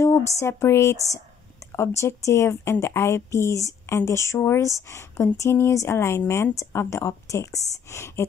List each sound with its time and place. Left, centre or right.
0.0 s a woman's voice: left